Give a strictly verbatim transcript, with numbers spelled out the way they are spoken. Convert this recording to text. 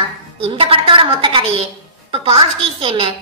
இந்த படத்தோட மொத்த கதையே. இப்ப பாசிட்டிவ்ஸ் என்ன?